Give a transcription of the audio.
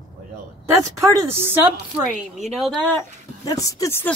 That's part of the subframe, you know that? That's the